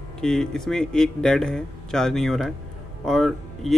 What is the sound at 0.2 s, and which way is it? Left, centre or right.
Speech, centre.